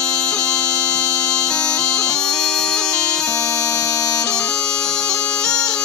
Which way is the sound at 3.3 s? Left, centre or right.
Left.